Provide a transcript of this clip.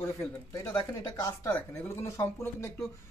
করে ফেলবেন। তো এটা দেখেন, এটা কাজটা দেখেন, এগুলো কিন্তু সম্পূর্ণ কিন্তু একটু